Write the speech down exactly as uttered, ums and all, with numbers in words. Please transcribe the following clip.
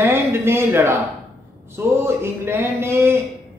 England ने लड़ा। सो, England ने।